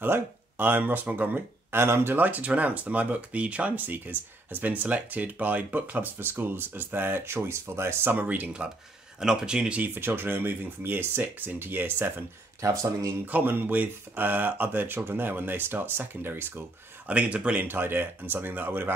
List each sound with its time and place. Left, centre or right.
0.0 s speech: right
9.2 s speech: centre
9.9 s speech: right
12.6 s speech: right
13.2 s speech: right
17.1 s speech: centre
17.6 s speech: right